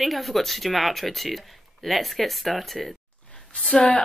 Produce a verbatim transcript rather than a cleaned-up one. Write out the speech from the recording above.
Think I forgot to do my outro too. Let's get started. So.